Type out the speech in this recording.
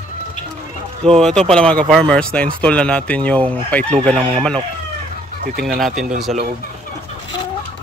So ito pala mga ka-farmers, na-install na natin yung paitlogan ng mga manok. Titingnan natin dun sa loob.